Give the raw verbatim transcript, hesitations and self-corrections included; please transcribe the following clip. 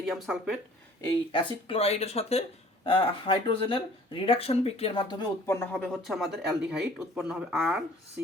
Sulphate. এই acid ক্লোরাইডের সাথে হাইড্রোজেনের রিডাকশন বিক্রিয়ার মাধ্যমে উৎপন্ন হবে হচ্ছে আমাদের অ্যালডিহাইড, উৎপন্ন হবে আর সি।